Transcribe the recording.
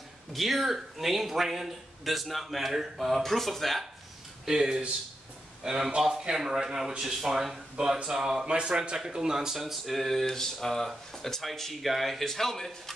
Gear, name brand does not matter. Proof of that is, and I'm off camera right now, which is fine, but my friend Technical Nonsense is a Tai Chi guy. His helmet